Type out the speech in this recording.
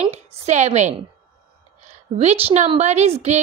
7. Which number is greater?